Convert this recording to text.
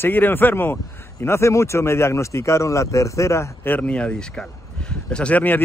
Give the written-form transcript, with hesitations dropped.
Seguir enfermo y no hace mucho me diagnosticaron la tercera hernia discal. Esas hernias